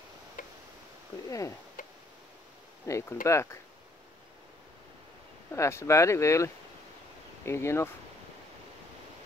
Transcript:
But yeah, now you come back. That's about it really. Easy enough.